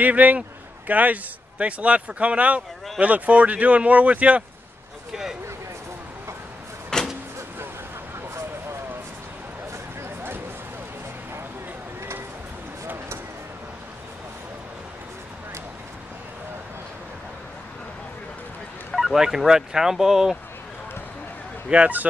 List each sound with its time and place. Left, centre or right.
0.0 s a man's voice: right
5.1 s speech: centre
6.9 s vehicle: centre
9.7 s a sound: right
18.9 s speech: centre
21.6 s speech: right